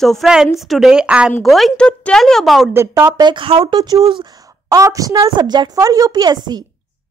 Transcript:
So friends, today I am going to tell you about the topic how to choose optional subject for UPSC.